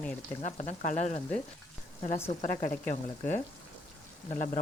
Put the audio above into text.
எடுத்துங்க. அப்போ தான் கலர் வந்து நல்லா சூப்பராக கிடைக்கும் உங்களுக்கு. நல்லா.